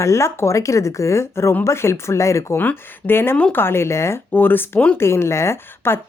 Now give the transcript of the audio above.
நல்லா குறைக்கிறதுக்கு ரொம்ப ஹெல்ப்ஃபுல்லாக இருக்கும். தினமும் காலையில் ஒரு ஸ்பூன் தேனில் 10